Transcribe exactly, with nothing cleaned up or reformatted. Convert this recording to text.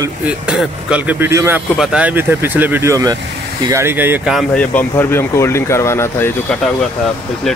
कल के वीडियो में आपको बताए भी थे पिछले वीडियो में कि गाड़ी का ये काम है, ये बम्पर भी हमको वेल्डिंग करवाना था, ये जो कटा हुआ था पिछले।